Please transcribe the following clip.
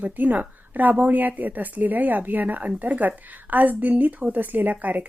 वतीनं राबवण्यात येत असलेल्या या अभियानाअंतर्गत आज दिल्लीत होत असलेल्या कार्यक्रमात.